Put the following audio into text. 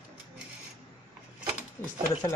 इस तरह से।